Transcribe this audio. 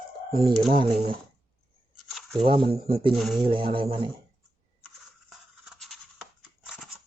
มันมีอยู่หน้าหนึ่ง หรือว่ามันเป็นอย่างนี้อยู่แล้วอะไรมาเนี่ย